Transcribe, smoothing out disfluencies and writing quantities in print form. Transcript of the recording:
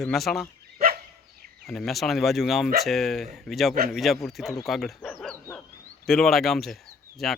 મહેસાણા અને મહેસાણાની બાજુ ગામ છે વિજાપુર, વિજાપુરથી થોડુંક આગળ દેલવાડા ગામ છે, જ્યાં.